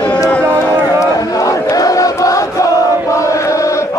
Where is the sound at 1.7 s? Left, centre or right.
Left.